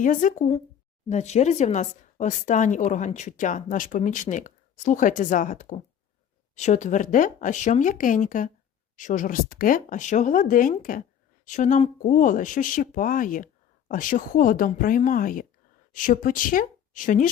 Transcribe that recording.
Язику. На черзі в нас останній орган чуття, наш помічник. Слухайте загадку. Що тверде, а що м'якеньке, що жорстке, а що гладеньке, що нам коле, що щипає, а що холодом проймає, що пече, що ніж.